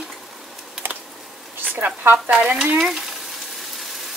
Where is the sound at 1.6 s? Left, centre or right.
Right.